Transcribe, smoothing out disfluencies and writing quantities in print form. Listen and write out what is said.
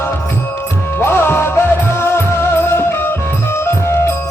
Vagra.